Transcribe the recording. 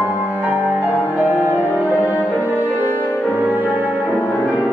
(no speech)